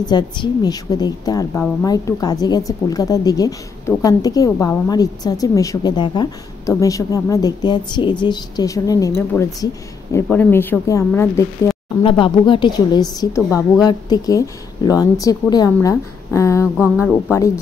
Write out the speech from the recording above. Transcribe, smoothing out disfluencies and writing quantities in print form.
যাচ্ছি মেশোকে দেখতে। আর বাবা মা একটু কাজে গেছে কলকাতার দিকে, তো ওখান থেকে বাবা মার ইচ্ছা আছে মেশোকে দেখার, তো মেশোকে আমরা দেখতে যাচ্ছি। এই যে স্টেশনে নেমে পড়েছি, এরপরে মেশোকে আমরা দেখতে আমরা বাবুঘাটে চলে এসেছি। তো বাবুঘাট থেকে লঞ্চে করে আমরা গঙ্গার ওপারে।